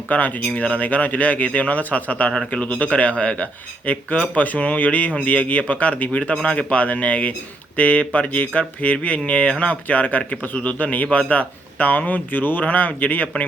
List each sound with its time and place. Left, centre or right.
0.1 s speech: left